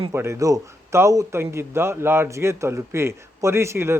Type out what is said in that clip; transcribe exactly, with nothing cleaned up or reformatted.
ಪಡೆದು ತಾವು ತಂಗಿದ್ದ ಲಾಡ್ಜ್ಗೆ ತಲುಪಿ ಪರಿಶೀಲನೆ.